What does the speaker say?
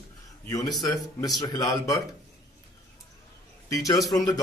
UNICEF, Mr. Hilal Butt, teachers from the